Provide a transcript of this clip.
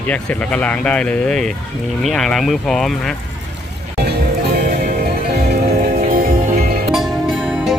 แยกเสร็จแล้วก็ล้างได้เลย มีอ่างล้างมือพร้อมนะฮะ